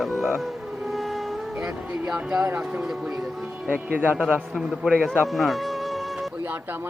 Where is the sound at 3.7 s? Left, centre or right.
Right.